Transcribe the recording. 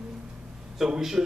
So we should.